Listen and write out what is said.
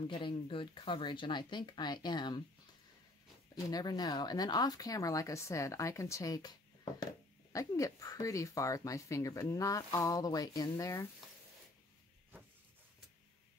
Getting good coverage, and I think I am. You never know. And then off camera, like I said, I can get pretty far with my finger, but not all the way in there.